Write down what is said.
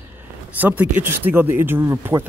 Something interesting on the injury report.